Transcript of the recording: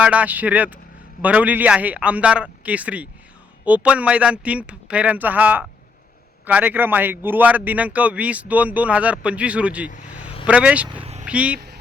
गाडा शर्यत भरवलेली आहे. आमदार केसरी ओपन मैदान 3 फेऱ्यांचा हा कार्यक्रम आहे. गुरुवार दिनांक 20/2/2025 रोजी. प्रवेश फी.